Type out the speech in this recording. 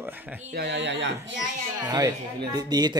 Ya. A ver, dijiste.